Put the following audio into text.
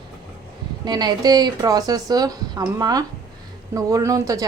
నేనైతే ఈ ప్రాసెస్ అమ్మ నువ్వుల నూనెతో.